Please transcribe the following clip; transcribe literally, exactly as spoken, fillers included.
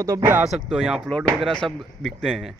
तो भी आ सकते हो, यहाँ प्लॉट वगैरह सब बिकते हैं।